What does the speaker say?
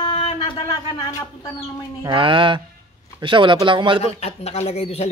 Nadalaga na, napunta na ng Maynila. Ah. Siya, wala pala akong malipot. At nakalagay doon sa